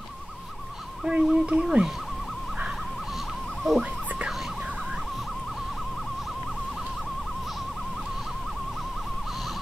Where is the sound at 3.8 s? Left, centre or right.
Right.